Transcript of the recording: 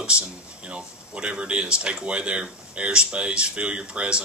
And, you know, whatever it is, take away their airspace, feel your presence.